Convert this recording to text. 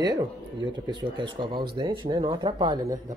E outra pessoa quer escovar os dentes, né? Não atrapalha, né? Dá